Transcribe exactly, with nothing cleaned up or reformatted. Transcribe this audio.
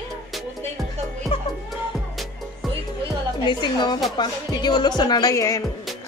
Missing मामा पापा, क्योंकि वो लोग सोनाडा गए हैं।